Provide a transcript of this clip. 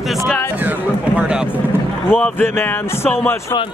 This guy. Yeah, rip my heart out. Loved it, man. So much fun.